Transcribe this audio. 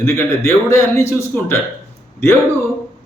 ఎందుకంటే దేవుడే అన్నీ చూసుకుంటాడు. దేవుడు.